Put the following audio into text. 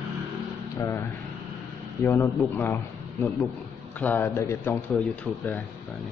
បាទយក notebook មក notebook ខ្លាដែលគេចង់ធ្វើ YouTube ដែរបាទ។